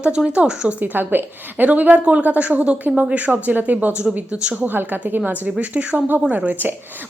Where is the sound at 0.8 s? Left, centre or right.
Right.